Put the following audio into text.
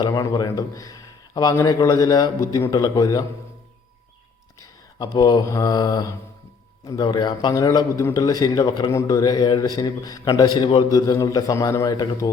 ഫലമാണ് പറയേണ്ടത്. അപ്പോൾ അങ്ങനെയൊക്കെയുള്ള ചില ബുദ്ധിമുട്ടുകളൊക്കെ വരിക. അപ്പോൾ എന്താ പറയുക, അപ്പോൾ അങ്ങനെയുള്ള ബുദ്ധിമുട്ടുകൾ ശനിയുടെ വക്രം കൊണ്ട് വരിക. ഏഴര ശനി, കണ്ടശനി പോലെ ദുരിതങ്ങളുടെ സമാനമായിട്ടൊക്കെ തോന്നുക.